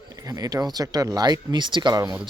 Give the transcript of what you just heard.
এখানে এটা হচ্ছে একটা লাইট মিষ্টি কালারের মধ্যে।